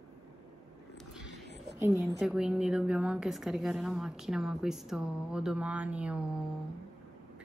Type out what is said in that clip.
E niente, quindi dobbiamo anche scaricare la macchina, ma questo o domani o